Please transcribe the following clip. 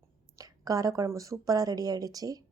காரக்குழம்பு சூப்பராக ரெடி ஆகிடுச்சி.